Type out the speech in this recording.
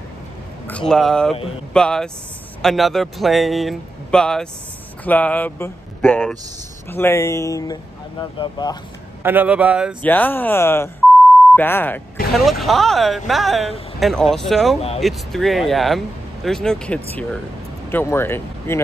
Club, bus, another plane, bus, club, bus, plane, another bus. Another bus. Yeah. Back. You kind of look hot, Matt. And also, it's 3 a.m. There's no kids here. Don't worry.